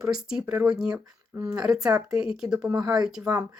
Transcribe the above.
Прості природні рецепти, які допомагають вам.